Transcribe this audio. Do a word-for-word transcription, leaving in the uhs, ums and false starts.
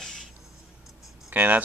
Okay, that's